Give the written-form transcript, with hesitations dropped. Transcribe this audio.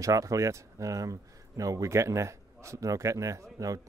Article yet. We're getting there. Getting there.